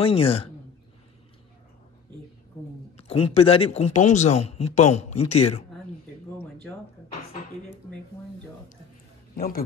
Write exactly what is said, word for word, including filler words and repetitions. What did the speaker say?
Manhã. Hum. E com... Com um pedaço, com um pãozão, um pão inteiro. Ah, não pegou mandioca? Você queria comer com mandioca. Não, pegou.